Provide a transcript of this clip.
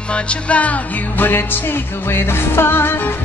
Much about you, would it take away the fun?